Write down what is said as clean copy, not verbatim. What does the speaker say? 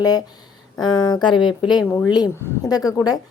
കറിവേപ്പിലയും ഉള്ളിയും ഇതൊക്കെ കൂടെ.